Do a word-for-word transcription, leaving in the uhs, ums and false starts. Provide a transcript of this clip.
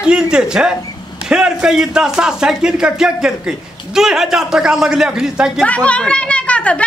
Cycle जे छै फेर के ई दशा साइकिल के के केलकै? दू हजार टका लगलै अखनी साइकिल। बाबू हमरा नहि कहतै।